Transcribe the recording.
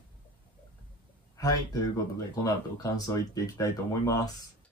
はい、ということで、この後感想言っていきたいと思います。